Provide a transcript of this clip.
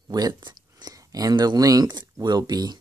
width, and the length will be